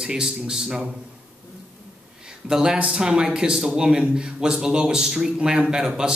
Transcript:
Tasting snow. The last time I kissed a woman was below a street lamp at a bus